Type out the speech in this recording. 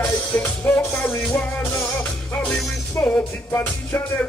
Like to smoke marijuana, and we will smoke it on each and every.